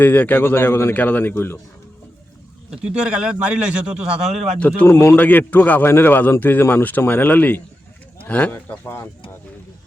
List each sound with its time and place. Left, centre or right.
0.0 s a man's voice: left
2.6 s a man's voice: centre
4.9 s a man's voice: left
5.1 s speech: left